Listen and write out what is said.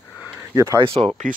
Your piece